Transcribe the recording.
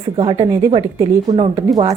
ఘాట్ అనేది వాటికి తెలియకుండా ఉంటుంది.